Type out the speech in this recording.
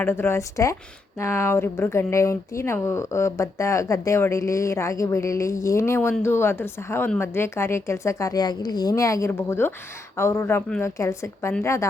ಮಾಡಿದ್ರು ಅಷ್ಟೇ. ಅವರಿಬ್ಬರು ಗಂಡ ಹೆಂಡ್ತಿ ನಾವು ಭತ್ತ ಗದ್ದೆ ಹೊಡೀಲಿ, ರಾಗಿ ಬೆಳೀಲಿ, ಏನೇ ಒಂದು ಆದರೂ ಸಹ ಒಂದು ಮದುವೆ ಕಾರ್ಯ, ಕೆಲಸ ಕಾರ್ಯ ಆಗಿರಲಿ, ಏನೇ ಆಗಿರಬಹುದು, ಅವರು ನಮ್ಮ ಕೆಲ್ಸಕ್ಕೆ ಬಂದರೆ ಅದು.